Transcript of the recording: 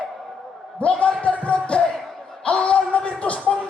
ব্লগারদের বিরুদ্ধে, আল্লাহর নবীর দুশমন।